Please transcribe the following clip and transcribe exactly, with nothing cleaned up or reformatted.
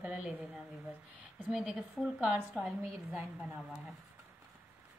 Colour ले लेना viewers. इसमें देखिए full car style में ये डिज़ाइन बना हुआ है।